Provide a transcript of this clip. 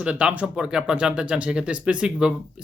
দাম সম্পর্কে আপনারা জানতে চান, সেক্ষেত্রে স্পেসিফিক।